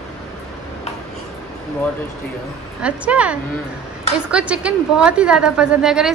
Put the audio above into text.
बहुत टेस्टी है। अच्छा, इसको चिकन बहुत ही ज़्यादा पसंद है। अगर